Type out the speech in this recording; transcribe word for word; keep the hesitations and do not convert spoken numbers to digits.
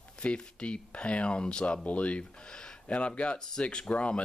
fifty pounds, I believe. And I've got six grommets.